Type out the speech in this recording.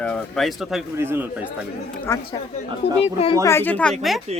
প্রাইসটা থাকবে খুব রিজনেবল প্রাইস থাকবে কিন্তু। আচ্ছা, খুবই কম প্রাইসে থাকবে।